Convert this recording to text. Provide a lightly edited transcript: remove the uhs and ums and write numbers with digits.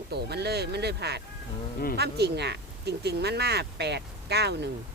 โตมันเลยพลาด ความจริงอ่ะ จริง ๆ มันมา891